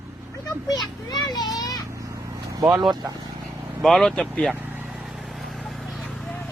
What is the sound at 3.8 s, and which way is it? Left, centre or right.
Speech, centre.